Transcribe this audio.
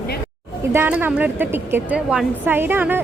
ഇതാണ് നമ്മളെടുത്ത ticket. One സൈഡാണ്.